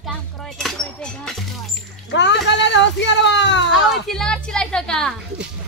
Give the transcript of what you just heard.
काम करैते करैते घास। कहाँ गेलै रे होशियारवा? आओ चिल्ला चिल्लाई का।